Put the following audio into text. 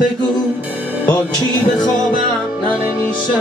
بگو با کی بخوابم، نه نمی‌شه.